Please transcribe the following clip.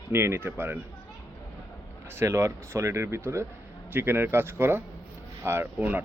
নিয়ে নিতে পারেন। সেলোয়ার সলিডের ভিতরে চিকেনের কাজ করা, আর ওড়না।